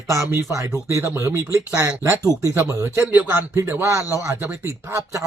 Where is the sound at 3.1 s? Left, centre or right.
Right.